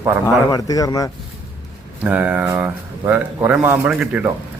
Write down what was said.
പറമ്പാണ് അടുത്ത് കയറണ. അപ്പോൾ കുറേ മാമ്പഴം കിട്ടി കേട്ടോ.